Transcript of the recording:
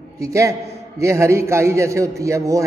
ठीक है, ये हरी काई जैसे होती है वो।